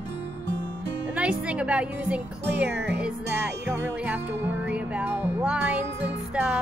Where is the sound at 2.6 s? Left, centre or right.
Right.